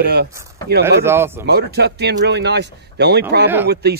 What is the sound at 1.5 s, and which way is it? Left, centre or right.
Speech, right.